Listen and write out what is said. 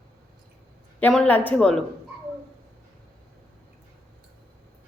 কেমন লাগছে বলো?